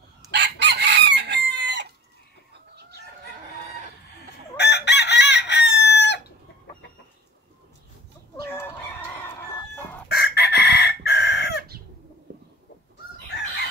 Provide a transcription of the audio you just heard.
(no speech)